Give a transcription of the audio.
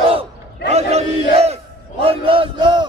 Azadi yes, Congress no.